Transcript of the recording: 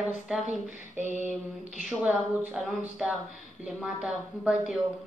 סטארים, קישור לערוץ אלון סטאר למטה בתיאור.